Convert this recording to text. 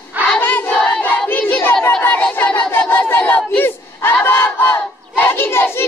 And preaching the preparation of the gospel of peace. Above all, taking the shield.